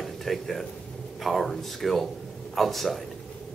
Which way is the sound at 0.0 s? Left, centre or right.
Centre.